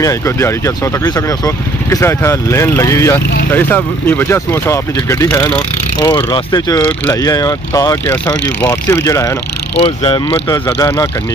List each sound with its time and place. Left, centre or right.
0.0 s speech: centre